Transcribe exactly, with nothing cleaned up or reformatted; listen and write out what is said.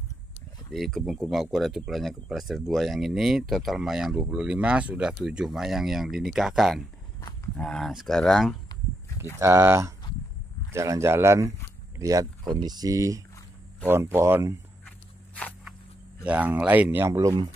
Di kebun kurma Ukur Datu Pelanya ke klaster dua yang ini total mayang dua puluh lima, sudah tujuh mayang yang dinikahkan. Nah, sekarang kita jalan-jalan lihat kondisi pohon-pohon yang lain yang belum.